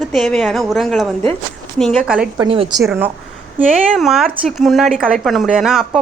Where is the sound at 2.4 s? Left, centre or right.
Right.